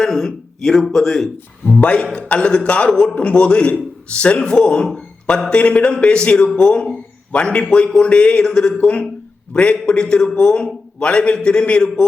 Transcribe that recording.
இருப்பது. பைக் அல்லது கார் ஓட்டும் போது செல்போன் 10 நிமிடம் பேசியிருப்போம், வண்டி போய்க்கொண்டே இருந்திருக்கும், பிரேக் பிடித்திருப்போம், வளைவில் திரும்பி இருப்போம்.